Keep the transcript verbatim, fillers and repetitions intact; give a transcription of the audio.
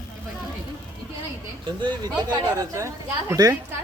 चंदू, इथे काय करायचं आहे? कुठे?